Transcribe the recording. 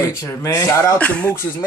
Picture, man. Shout out to Mooks'